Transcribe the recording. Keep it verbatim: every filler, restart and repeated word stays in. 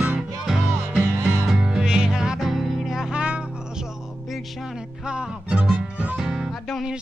Well, I don't need a house or a big shiny car. I don't need a